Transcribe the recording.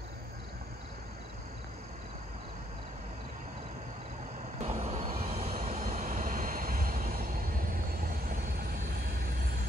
(no speech)